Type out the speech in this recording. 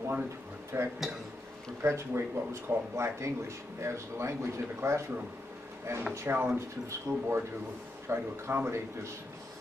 Wanted to protect and perpetuate what was called Black English as the language in the classroom, and the challenge to the school board to try to accommodate this.